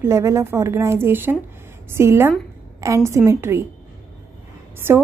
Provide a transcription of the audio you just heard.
Level of organization, coelom and symmetry. So